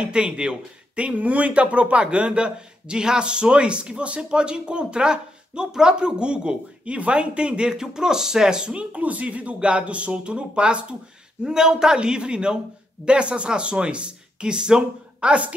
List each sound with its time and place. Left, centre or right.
0.0 s a man's voice: right
1.1 s a man's voice: right
8.7 s speech: right
11.4 s a man's voice: right
15.1 s a woman's voice: right